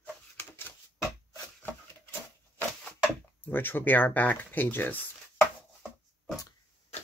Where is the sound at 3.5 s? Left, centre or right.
Left.